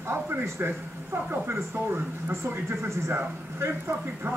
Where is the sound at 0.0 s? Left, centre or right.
Right.